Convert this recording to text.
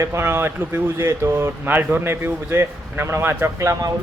પણ એટલું પીવું જોઈએ તો માલ ઢોરને પીવું જોઈએ. અને હમણાં ચકલામાં.